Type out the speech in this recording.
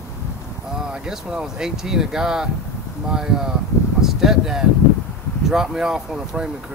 I guess when I was 18, a guy, my stepdad, dropped me off on a framing crew.